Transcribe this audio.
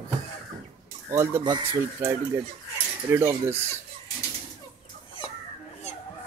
All the bhakts will try to get rid of this.